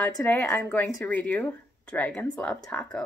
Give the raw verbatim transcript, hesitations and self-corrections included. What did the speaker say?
Uh, today I'm going to read you Dragons Love Tacos.